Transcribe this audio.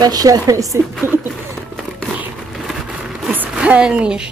Special recipe. Spanish.